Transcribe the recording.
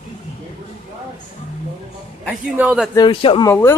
As you know that there's something a little